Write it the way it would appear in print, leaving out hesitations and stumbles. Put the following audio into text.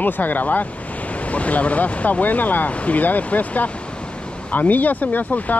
Vamos a grabar porque la verdad está buena la actividad de pesca. A mí ya se me ha soltado.